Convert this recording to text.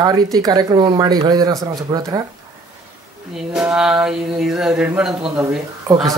ಯಾವ ರೀತಿ ಕಾರ್ಯಕ್ರಮವನ್ನು ಮಾಡಿ ಹೇಳಿದಿರ ಸರ್, ಒಂದು ಸ್ವಲ್ಪ ಹೇಳ್ತೀರಾ? ಈಗ ಈಗ ಇದು ರೆಡಿಮೇಡ್ ಅಂತ ಬಂದವ್ರಿ. ಓಕೆ.